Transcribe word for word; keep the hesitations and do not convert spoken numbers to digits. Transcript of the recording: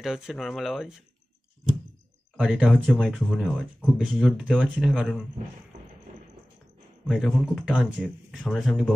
এটা হচ্ছে নর্মাল আওয়াজ, আর এটা হচ্ছে মাইক্রোফোনের আওয়াজ। খুব বেশি জোর দিতে পারছি না, কারণ মাইক্রোফোন খুব টানছে সামনাসামনি।